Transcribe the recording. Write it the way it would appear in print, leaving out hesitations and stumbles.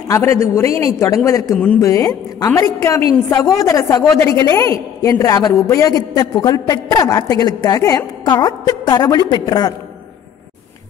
அவரது உரையினை தொடங்குவதற்கு முன்பு அமெரிக்காவின் சகோதர சகோதரிகளே என்று அவர் உபயோகித்த புகழ்பெற்ற வார்த்தைகளுக்காக காட்டு கரவொலி பெற்றார்.